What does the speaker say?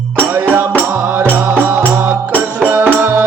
आया मारा।